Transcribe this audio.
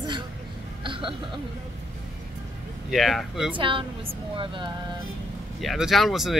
Yeah. The town was more of a... Yeah, the town wasn't